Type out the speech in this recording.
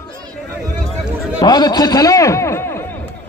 बहुत अच्छे, चलो।